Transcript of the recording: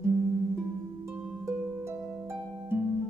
(no speech)